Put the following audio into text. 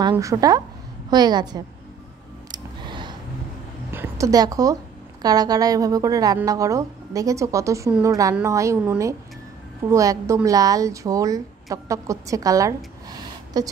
মাংসটা হয়ে গেছে। তো দেখো কারা কারা এভাবে করে রান্না করো, দেখেছো কত সুন্দর রান্না হয় উনুনে, পুরো একদম লাল ঝোল টকটক করছে কালার। তো।